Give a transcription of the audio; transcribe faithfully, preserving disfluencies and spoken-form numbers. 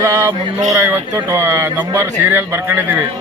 ಮುನ್ನೂರ ಐವತ್ತು number serial ಬರ್ಕೊಂಡಿದ್ದೀವಿ.